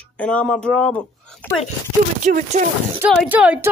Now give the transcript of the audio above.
And I'm a problem. But do it, do it, die, die, die.